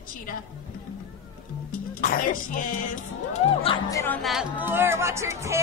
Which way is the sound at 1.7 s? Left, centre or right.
Left.